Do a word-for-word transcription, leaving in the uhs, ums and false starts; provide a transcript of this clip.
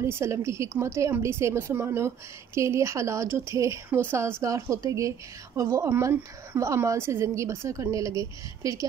वसल्लम की हिकमत अमली से मुसलमानों के लिए हालात जो थे वो साज़गार होते गए और वो अमन व अमान से ज़िंदगी बसर करने लगे। फिर क्या।